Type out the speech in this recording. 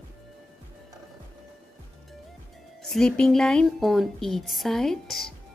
Sleeping line on each side.